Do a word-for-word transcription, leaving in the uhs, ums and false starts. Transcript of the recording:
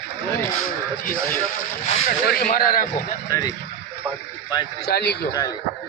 આપણે તરી મારા રાખો. ચાલી ગયો. ચાલીસ.